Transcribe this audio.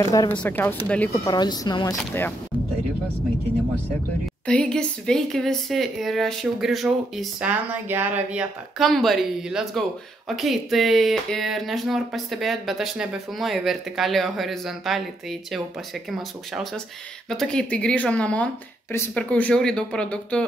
Ir dar visokiausių dalykų parodysiu namuose. Tai jo. Tarifas maitinimo sektoriui. Taigi, sveiki visi ir aš jau grįžau į seną gerą vietą. Kambarį, let's go. Ok, tai ir nežinau, ar pastebėjot, bet aš nebefilmuoju vertikaliai, o horizontaliai, tai čia jau pasiekimas aukščiausias. Bet ok, tai grįžom namo, prisipirkau žiauriai daug produktų.